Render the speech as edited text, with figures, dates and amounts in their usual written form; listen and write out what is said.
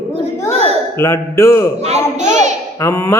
లడ్డు, అమ్మ.